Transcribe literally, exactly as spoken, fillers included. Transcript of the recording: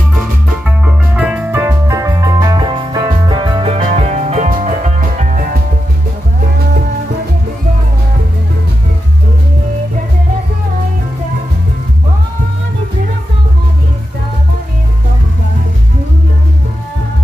Bahagia ku bahagia, indah terasa indah, manis terasa manis, tak manis sampai gula.